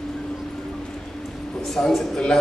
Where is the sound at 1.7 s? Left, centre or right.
Centre.